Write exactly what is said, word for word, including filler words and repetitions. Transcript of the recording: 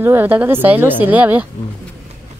Lúc ta có cái sấy lúc xì lia vậy.